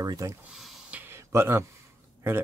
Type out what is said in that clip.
Everything. But here.